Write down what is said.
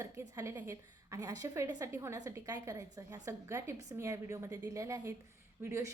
सारखे झालेले आहेत आणि असे फेड्यासाठी होण्यासाठी काय करायचं, ह्या सगळ्या टिप्स मी या व्हिडिओमध्ये दिलेल्या आहेत. व्हिडिओ.